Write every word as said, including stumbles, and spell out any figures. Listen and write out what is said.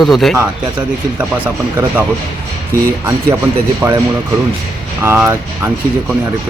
होते. हां, त्याचा देखील तपास आपण करत आहोत की आणखी आपण त्याचे पाळ्यामुळं खडून आ, आणखी जे कोणी आरोपी.